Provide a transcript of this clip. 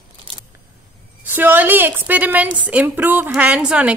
Surely experiments improve hands-on